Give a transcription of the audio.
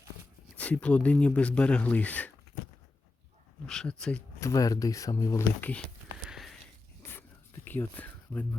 Ці плоди ніби збереглись. Ще цей твердий, самий великий. Такий от видно.